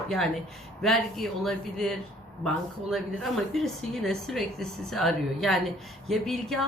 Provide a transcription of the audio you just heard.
Yani vergi olabilir, banka olabilir ama birisi yine sürekli sizi arıyor. Yani ya bilgi